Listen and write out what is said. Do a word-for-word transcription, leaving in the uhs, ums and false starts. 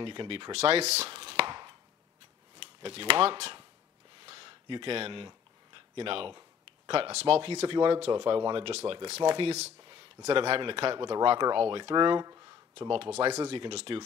You can be precise as you want. You can, you know, cut a small piece if you wanted. So if I wanted just like this small piece, instead of having to cut with a rocker all the way through to multiple slices, you can just do